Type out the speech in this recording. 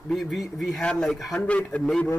We had like 100 neighbors.